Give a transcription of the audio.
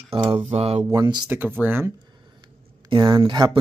of one stick of RAM, and it happens